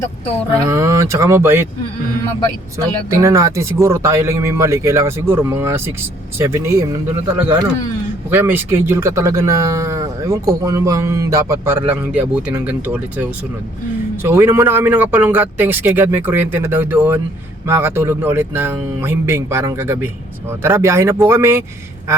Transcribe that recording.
Doktora. Ah, tsaka mabait. Mabait talaga. So, tingnan natin siguro tayo lang yung may mali. Kailangan siguro mga 6, 7 a.m. Nandun na talaga, ano? O kaya may schedule ka talaga na, ewan ko kung ano bang dapat para lang hindi abutin ng ganito ulit sa susunod. So, uwi na muna kami ng Capalonga. Thanks kay God, may kuryente na daw doon. Makakatulog na ulit ng mahimbing parang kagabi. So, tara, biyahe na po kami.